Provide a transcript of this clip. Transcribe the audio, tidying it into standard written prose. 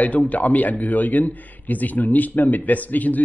Haltung der Armeeangehörigen, die sich nun nicht mehr mit westlichen